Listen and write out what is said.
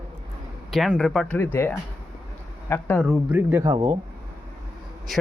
Can রেপার্টরিতে একটা rubric দেখাবো।